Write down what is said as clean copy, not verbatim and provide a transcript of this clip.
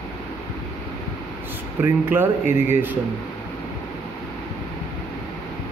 Sprinkler irrigation.